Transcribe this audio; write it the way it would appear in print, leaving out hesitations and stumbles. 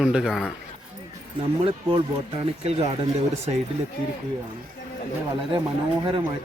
ഉണ്ട് കാണാൻ. നമ്മളിപ്പോൾ ബൊട്ടാണിക്കൽ ഗാർഡന്റെ ഒരു സൈഡിലെത്തിയിരിക്കുകയാണ്. ഇത് വളരെ മനോഹരമായി.